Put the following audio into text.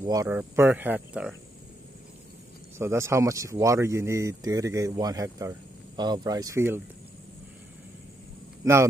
Water per hectare. So that's how much water you need to irrigate 1 hectare of rice field. Now,